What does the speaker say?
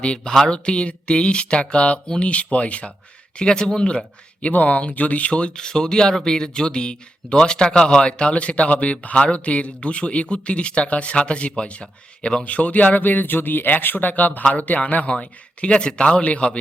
ভারতের 23 টাকা 19 পয়সা। ঠিক আছে বন্ধুরা, এবং যদি সৌদি আরবের যদি 10 টাকা হয় তাহলে সেটা হবে ভারতের 231 টাকা 87 পয়সা। এবং সৌদি আরবের যদি 100 টাকা ভারতে আনা হয়, ঠিক আছে, তাহলে হবে।